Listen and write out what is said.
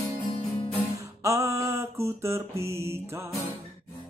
Aku terpikat.